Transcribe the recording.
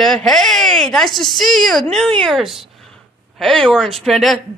Hey, nice to see you. New Year's. Hey, Orange Panda.